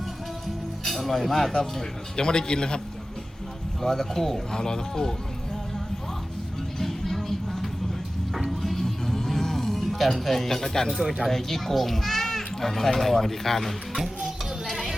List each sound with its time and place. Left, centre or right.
0.9 s speech: centre
2.1 s speech: left
3.8 s speech: centre
4.5 s speech: left
6.7 s music: centre
10.9 s speech: centre
11.3 s speech: centre